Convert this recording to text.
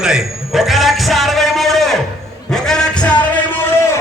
1,63,000, 1,63,000.